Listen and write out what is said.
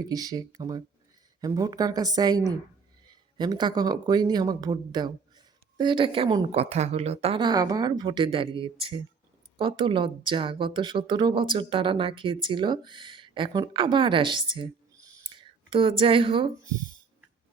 কিসে আমাক? আমি ভোট কার কাছে চাইনি, আমি কাকা কইনি আমাকে ভোট দাও। তো এটা কেমন কথা হলো? তারা আবার ভোটে দাঁড়িয়েছে। কত লজ্জা! গত ১৭ বছর তারা না খেয়েছিল, এখন আবার আসছে। তো যাই হোক।